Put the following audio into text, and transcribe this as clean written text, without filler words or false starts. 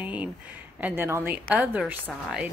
And then on the other side,